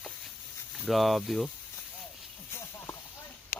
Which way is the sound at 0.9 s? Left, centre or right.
Centre.